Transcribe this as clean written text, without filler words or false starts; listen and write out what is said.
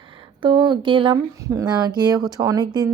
তো গেলাম, গিয়ে হচ্ছে অনেক দিন।